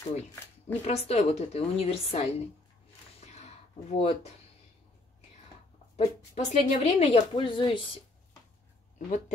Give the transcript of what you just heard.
Не простой, вот этой, универсальной. Вот. В последнее время я пользуюсь вот.